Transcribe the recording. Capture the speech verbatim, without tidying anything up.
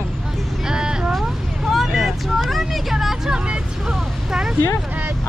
ها، مترو رو میگه بچه، مترو. Here?